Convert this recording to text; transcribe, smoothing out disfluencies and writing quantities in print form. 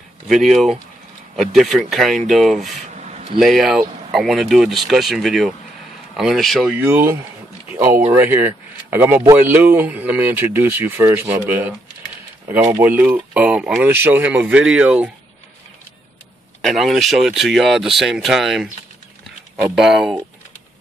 Video, a different kind of layout. I want to do a discussion video. I'm going to show you. Oh, we're right here. I got my boy Lou. Let me introduce you first, my bad. I got my boy Lou. I'm going to show him a video, and I'm going to show it to y'all at the same time about